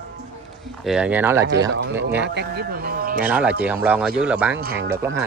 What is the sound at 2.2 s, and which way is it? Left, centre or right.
Speech, right.